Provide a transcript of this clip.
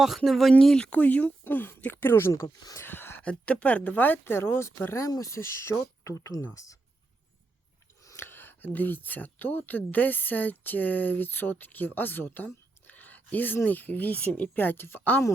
Пахне ванількою, як піроженко. Тепер давайте розберемося, що тут у нас. Дивіться, тут 10% азота, із них 8,5 в